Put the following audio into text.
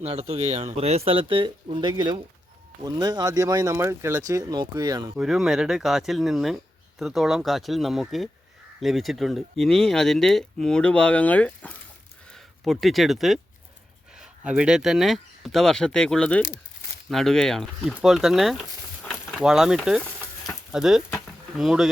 നടത്തുകയാണ്. കുറേ സ്ഥലത്ത് ഉണ്ടെങ്കിലും ഒന്ന് ആദ്യമായി നമ്മൾ കിളച്ച് നോക്കുകയാണ്. ഒരു മെരട് കാച്ചിൽ നിന്ന് ഇത്രത്തോളം കാച്ചിൽ നമുക്ക് ലഭിച്ചിട്ടുണ്ട്. ഇനി അതിന്റെ മൂടുഭാഗങ്ങൾ പൊട്ടിച്ചെടുത്ത് അവിടെ തന്നെ അടുത്ത വർഷത്തേക്കുള്ളത് നടുകയാണ്. ഇപ്പോൾ തന്നെ വളമിട്ട് അത് മൂടുക.